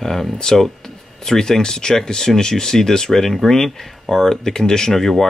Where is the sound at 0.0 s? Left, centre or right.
Centre.